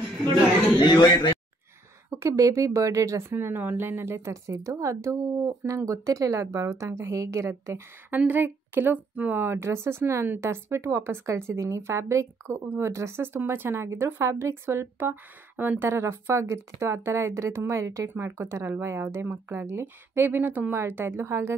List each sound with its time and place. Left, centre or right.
0.7 s speech: left
2.0 s speech: right
8.1 s speech: right